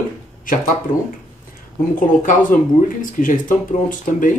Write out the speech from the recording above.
Já está pronto. Vamos colocar os hambúrgueres que já estão prontos também.